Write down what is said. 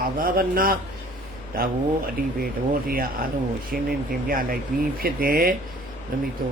အဇာဘနာဒါကိုအတိပေသဘောတရားအားလုံးကိုရှင်းလင်းတင်ပြလိုက်ပြီးဖြစ်တယ်။မိမိတို့။